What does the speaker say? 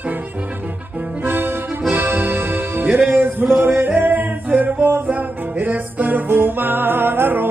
Eres flor, eres hermosa, eres perfumada.